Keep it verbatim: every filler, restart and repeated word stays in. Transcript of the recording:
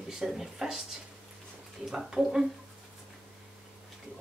Vi sad med først. Det var brun. Det var